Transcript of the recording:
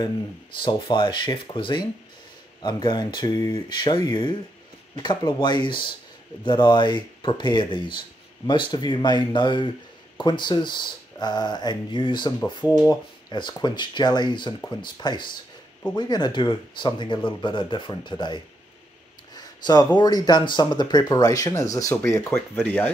In Soulfire Chef Cuisine, I'm going to show you a couple of ways that I prepare these. Most of you may know quinces and use them before as quince jellies and quince pastes, but we're going to do something a little bit different today. So I've already done some of the preparation, as this will be a quick video.